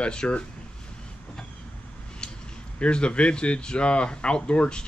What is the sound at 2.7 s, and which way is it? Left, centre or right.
Speech, left.